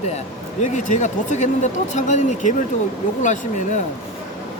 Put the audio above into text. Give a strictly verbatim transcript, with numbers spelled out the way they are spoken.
여기 저희가 도착했는데 또 참관인이 개별적으로 요구를 하시면은.